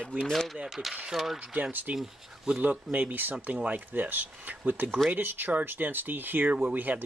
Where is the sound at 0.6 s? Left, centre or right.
Centre.